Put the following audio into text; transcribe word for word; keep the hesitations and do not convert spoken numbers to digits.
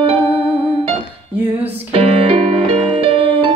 You scare me.